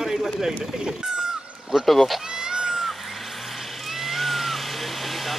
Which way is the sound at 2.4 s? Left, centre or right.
Centre.